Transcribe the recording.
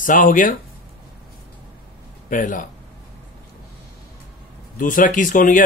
सा हो गया पहला। दूसरा कीज कौन हो गया?